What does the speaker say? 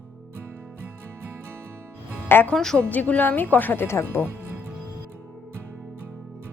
এখন সবজিগুলো আমি কষাতে থাকবো।